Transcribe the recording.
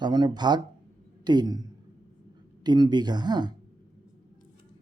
তার মানে ভাগ 3, 3 বিঘা। হ্যাঁ।